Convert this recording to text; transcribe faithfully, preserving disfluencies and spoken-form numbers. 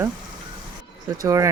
So చూడండి.